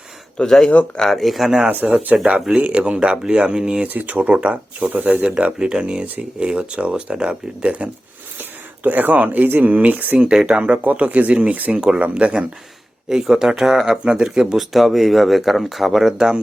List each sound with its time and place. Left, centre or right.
0.3 s speech: centre
1.0 s speech: centre
3.8 s speech: right
5.5 s speech: centre
8.4 s speech: right
10.2 s speech: centre
13.1 s speech: centre
14.7 s speech: centre